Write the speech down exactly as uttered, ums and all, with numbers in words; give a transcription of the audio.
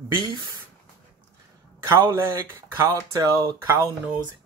Beef, cow leg, cow tail, cow nose.